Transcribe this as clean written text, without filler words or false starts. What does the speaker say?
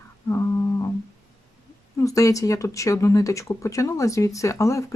Ну, здається, я тут ще одну ниточку потягнула звідси, але в